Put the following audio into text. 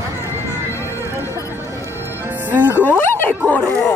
すごいね、これ。